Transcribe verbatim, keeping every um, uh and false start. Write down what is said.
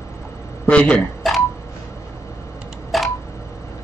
Right here.